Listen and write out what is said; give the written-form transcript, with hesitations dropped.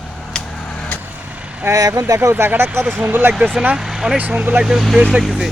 হ্যাঁ, এখন দেখো জায়গাটা কত সুন্দর লাগতেছে না? অনেক সুন্দর লাগতেছে, ফ্রেশ লাগতেছে।